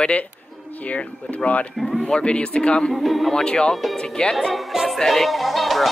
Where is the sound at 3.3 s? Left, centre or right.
Centre.